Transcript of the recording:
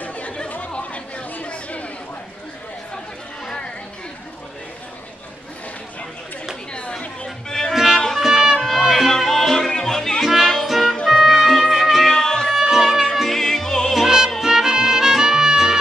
El amor bonito lo tenías conmigo.